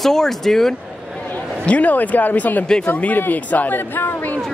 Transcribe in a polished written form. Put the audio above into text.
Swords, dude. You know it's got to be something big for me to be excited. Don't let a Power Ranger.